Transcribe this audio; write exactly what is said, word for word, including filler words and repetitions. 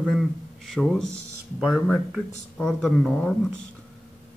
In shows biometrics or the norms.